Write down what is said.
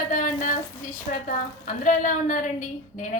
శ్వేత. అందరూ ఎలా ఉన్నారండి? నేనైతే